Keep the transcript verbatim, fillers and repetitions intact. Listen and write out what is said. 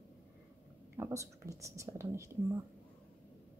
Aber so spielt es das leider nicht immer.